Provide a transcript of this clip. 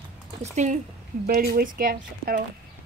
This thing barely wastes gas at all.